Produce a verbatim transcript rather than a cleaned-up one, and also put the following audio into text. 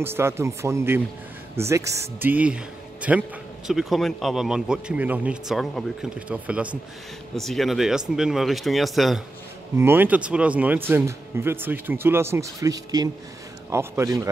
Datum von dem sechs D Temp zu bekommen, aber man wollte mir noch nichts sagen, aber ihr könnt euch darauf verlassen, dass ich einer der Ersten bin, weil Richtung erster neunter zweitausendneunzehn wird's Richtung Zulassungspflicht gehen, auch bei den